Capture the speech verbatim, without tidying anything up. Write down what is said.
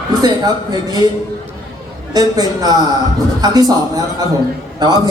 พิเศษครับเพลงนี้ เล่นเป็นอ่าครั้งที่สองแล้วนะครับผม แต่ว่า